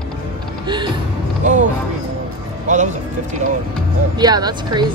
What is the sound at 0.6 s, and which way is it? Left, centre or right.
Speech, centre.